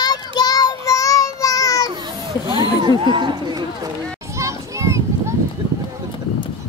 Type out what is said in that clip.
Stop cheering.